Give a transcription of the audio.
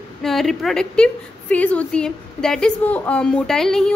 Reproductive phase होती है, that is वो मोटाइल नहीं।